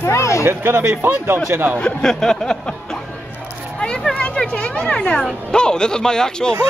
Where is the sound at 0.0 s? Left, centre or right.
Left.